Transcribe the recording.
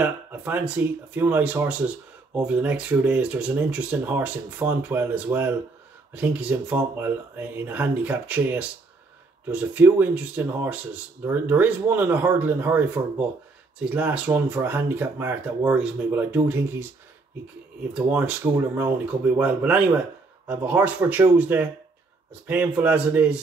I fancy a few nice horses over the next few days. There's an interesting horse in Fontwell as well. I think he's in Fontwell in a handicap chase. There's a few interesting horses. There is one in a hurdle in Hereford, but it's his last run for a handicap mark that worries me. But I do think if they weren't schooling round, he could be well. But anyway, I have a horse for Tuesday. As painful as it is.